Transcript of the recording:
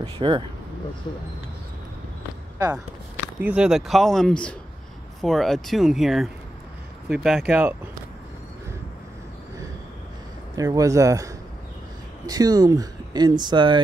For sure. Yeah, these are the columns for a tomb here. If we back out, there was a tomb inside.